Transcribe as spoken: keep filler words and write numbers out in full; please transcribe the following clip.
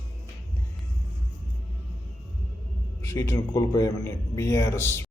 సీటును కోల్పోయామని బీఆర్ఎస్.